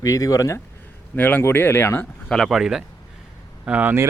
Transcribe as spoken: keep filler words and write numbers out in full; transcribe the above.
വീതി കുറഞ്ഞ നീളം കൂടിയ ഇലയാണ് കാലാപ്പാടിയുടെ. നീല.